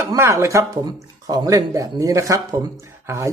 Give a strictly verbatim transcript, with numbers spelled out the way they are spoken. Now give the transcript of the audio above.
มากๆเลยครับผมของเล่นแบบนี้นะครับผมหา